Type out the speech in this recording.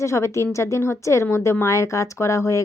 সবে 3-4 দিন হচ্ছে, এর মধ্যে মায়ের কাজ করা হয়ে।